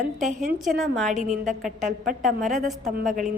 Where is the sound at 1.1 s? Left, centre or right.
Right.